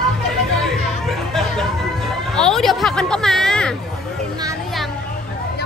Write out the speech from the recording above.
โอ้เดี๋ยวผักมันก็มา เห็นมาหรือยัง?